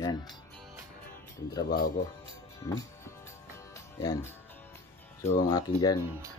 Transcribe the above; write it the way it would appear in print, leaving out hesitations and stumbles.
Yan. Ito yung trabaho ko. Yan. So, ang akin dyan,